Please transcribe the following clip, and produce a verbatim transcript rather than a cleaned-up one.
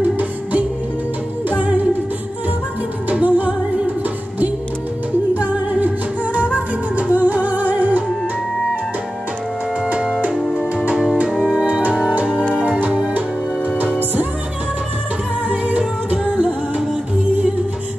Din, dai, era barquinha de Belém. Din, dai, era barquinha de Belém. Senhor barqueiro que leva aqui.